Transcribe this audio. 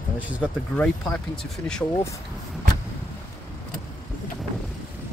She's got the grey piping to finish her off.